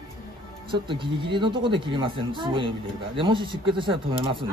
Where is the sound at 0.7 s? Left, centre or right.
Centre.